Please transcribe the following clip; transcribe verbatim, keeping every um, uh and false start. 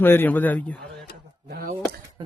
Area બધા આવી ગયા.